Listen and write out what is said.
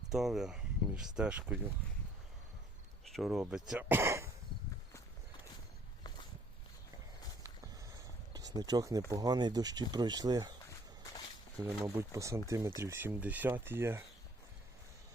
Стали між стежкою, що робиться. Чесничок непоганий, дощі пройшли. Вже, мабуть, по сантиметрів 70 є.